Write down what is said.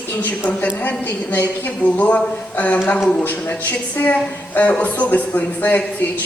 Інші контингенти, на які було наголошено, чи це особи з коінфекцією,